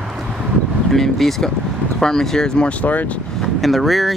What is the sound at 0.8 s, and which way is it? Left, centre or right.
Speech, centre.